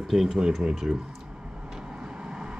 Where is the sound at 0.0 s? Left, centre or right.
Centre.